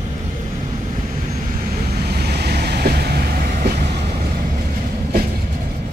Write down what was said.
(no speech)